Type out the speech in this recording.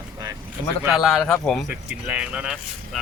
ไป นมัสการลานะครับผม รู้สึกกินแรงแล้วนะ